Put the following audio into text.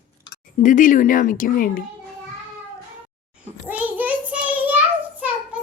ഇത് ദിലുവിനും അമ്മയ്ക്കും വേണ്ടി.